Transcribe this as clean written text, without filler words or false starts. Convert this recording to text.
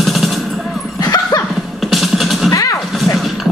Ow! Okay.